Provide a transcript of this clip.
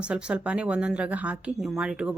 ಸ್ವಲ್ಪ ಸ್ವಲ್ಪನೇ ಒಂದೊಂದ್ರಾಗ ಹಾಕಿ ನೀವು ಮಾಡಿಟ್ಕೋಬೋದು.